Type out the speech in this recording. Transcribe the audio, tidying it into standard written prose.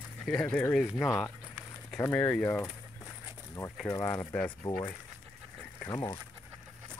Yeah, there is not. Come here, yo. North Carolina best boy. Come on.